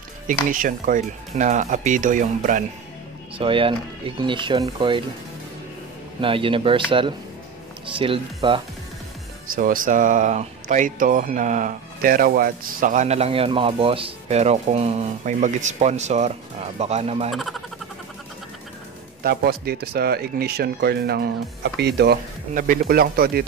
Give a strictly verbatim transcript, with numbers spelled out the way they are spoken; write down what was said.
Ignition coil na Apido yung brand. So ayan, ignition coil na universal, sealed pa. So sa Phyto na terawatts, saka na lang yon mga boss. Pero kung may mag-sponsor, uh, baka naman. Tapos dito sa ignition coil ng Apido, nabili ko lang to dito.